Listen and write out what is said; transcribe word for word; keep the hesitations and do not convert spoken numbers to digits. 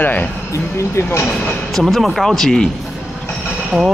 嘞，迎宾电动门，怎么这么高级？哦。